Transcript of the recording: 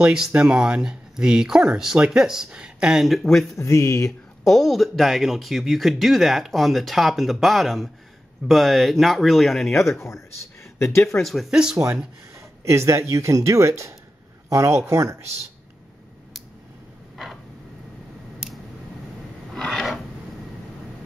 Place them on the corners like this. And with the old diagonal cube, you could do that on the top and the bottom, but not really on any other corners. The difference with this one is that you can do it on all corners.